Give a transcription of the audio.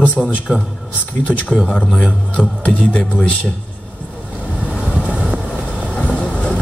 Русланочка з квіточкою гарною, то підійди ближче.